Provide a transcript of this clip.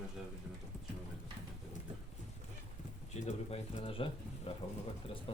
Że będziemy to podtrzymywać w następnych tygodniach. Dzień dobry, panie trenerze. Rafał Nowak, teraz.